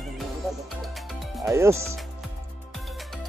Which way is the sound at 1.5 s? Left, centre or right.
Centre.